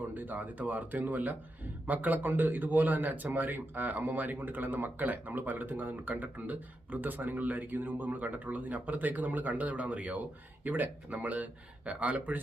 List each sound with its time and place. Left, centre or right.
0.1 s speech: right